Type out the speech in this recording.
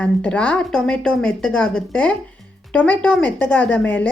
ನಂತರ tomato ಮೆತ್ತಗಾಗುತ್ತೆ. Tomato ಮೆತ್ತಗಾದ ಮೇಲೆ.